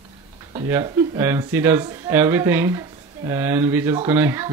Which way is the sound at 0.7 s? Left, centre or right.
Centre.